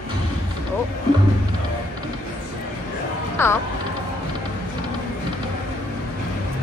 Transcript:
Oh. Oh.